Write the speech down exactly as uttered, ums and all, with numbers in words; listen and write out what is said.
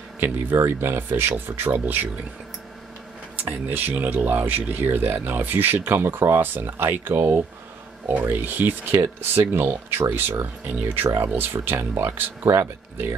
Can be very beneficial for troubleshooting. And this unit allows you to hear that. Now, if you should come across an Eico or a Heathkit signal tracer in your travels for ten bucks, grab it. They